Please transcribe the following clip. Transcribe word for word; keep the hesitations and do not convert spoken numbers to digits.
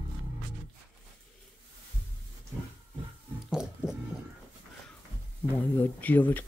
Ох, ох, ох. Моя девочка.